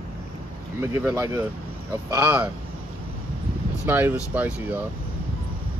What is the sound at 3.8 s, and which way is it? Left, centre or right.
Speech, centre.